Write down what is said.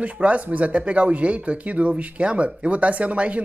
Nos próximos, até pegar o jeito aqui do novo esquema, eu vou estar sendo mais